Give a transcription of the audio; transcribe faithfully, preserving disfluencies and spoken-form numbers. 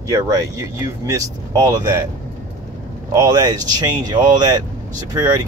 Yeah, right. You, you've missed all of that. All that is changing. All that superiority.